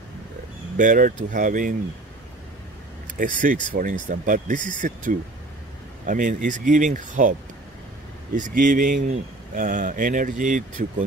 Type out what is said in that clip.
Better to having a 6, for instance, but this is a 2. I mean, it's giving hope. It's giving energy to